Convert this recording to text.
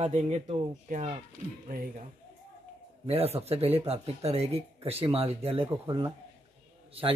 देंगे तो क्या रहेगा? मेरा सबसे पहले प्राथमिकता रहेगी कृषि महाविद्यालय को खोलना।